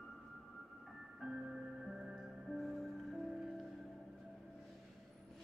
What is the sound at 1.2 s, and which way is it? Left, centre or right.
Music, centre.